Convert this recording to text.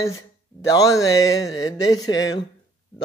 Dominated in issue.